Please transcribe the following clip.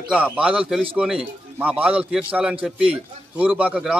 యొక్క బాధలు తెలుసుకొని మా బాధలు తీర్చాలని చెప్పి తూరుబాక గ్రామ.